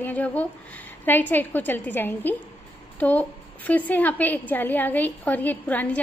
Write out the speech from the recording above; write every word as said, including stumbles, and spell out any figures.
जो है वो राइट साइड को चलती जाएंगी। तो फिर से यहाँ पे एक जाली आ गई और ये पुरानी जाली।